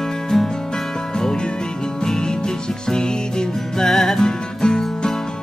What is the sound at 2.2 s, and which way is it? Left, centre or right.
Music, left.